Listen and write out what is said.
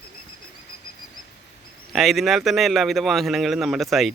ആയതിനാൽ തന്നെ എല്ലാവിധ വാഹനങ്ങളും നമ്മുടെ സൈറ്റിൽ.